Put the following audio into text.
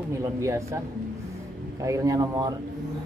Nilon biasa. Kailnya nomor.